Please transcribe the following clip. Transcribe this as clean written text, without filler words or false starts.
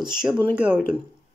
Çalışıyor. Bunu gördüm.